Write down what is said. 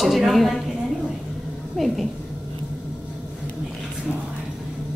You don't like it anyway. Maybe. Make it smaller.